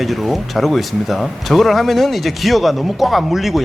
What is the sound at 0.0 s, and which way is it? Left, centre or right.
Speech, centre.